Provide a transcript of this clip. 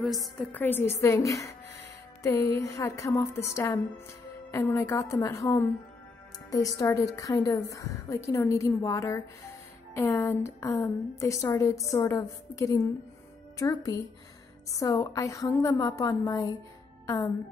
It was the craziest thing. They had come off the stem, and when I got them at home, they started kind of like, you know, needing water, and they started sort of getting droopy. So I hung them up on my